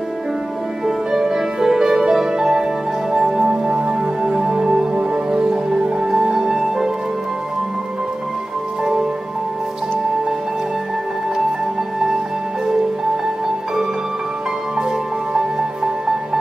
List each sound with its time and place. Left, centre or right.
0.8 s music: centre
3.6 s music: right
4.4 s music: centre
4.9 s music: right
15.3 s music: centre